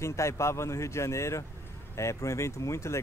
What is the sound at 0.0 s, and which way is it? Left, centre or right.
Speech, left.